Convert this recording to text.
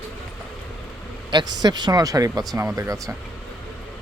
Exceptional sari পাচ্ছেন আমাদের কাছে।